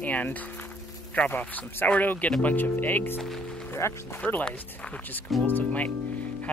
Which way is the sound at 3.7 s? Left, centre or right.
Left.